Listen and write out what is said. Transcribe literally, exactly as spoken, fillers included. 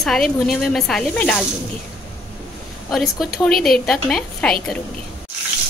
सारे भुने हुए मसाले मैं डाल दूँगी और इसको थोड़ी देर तक मैं फ्राई करूँगी।